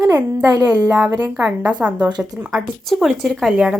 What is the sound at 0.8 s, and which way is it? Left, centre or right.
Speech, centre.